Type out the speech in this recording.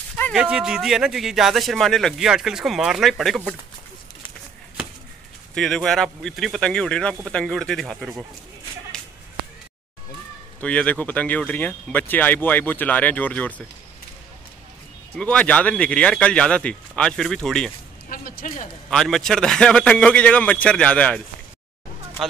ये दीदी है ना जो ये ज़्यादा शर्माने लग गई आजकल, इसको मारना ही पड़ेगा। तो ये देखो यार, आप इतनी पतंगे उड़ रही है ना, आपको पतंगे उड़ते दिखाते रुको। तो ये देखो पतंगे उड़ रही हैं, बच्चे आईबो आईबो चला रहे हैं जोर जोर से। मेरे को आज ज़्यादा नहीं दिख रही यार, कल ज़्यादा थी, आज फिर भी थोड़ी है। आज मच्छर ज़्यादा है। आज मच्छर ज़्यादा है, पतंगों की जगह मच्छर ज़्यादा है आज। हाँ।